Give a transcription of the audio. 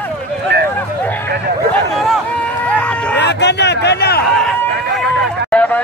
Gana.